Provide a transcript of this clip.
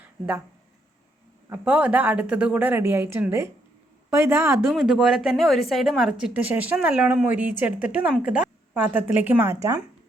ഇതാ അപ്പോൾ ഇതാ അടുത്തത് കൂടെ റെഡി ആയിട്ടുണ്ട്. അപ്പോൾ ഇതാ അതും ഇതുപോലെ തന്നെ ഒരു സൈഡ് മറിച്ചിട്ട ശേഷം നല്ലോണം മൊരിയിച്ചെടുത്തിട്ട് നമുക്കിതാ പാത്രത്തിലേക്ക് മാറ്റാം.